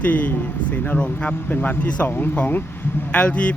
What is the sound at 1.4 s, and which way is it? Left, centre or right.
Speech, left.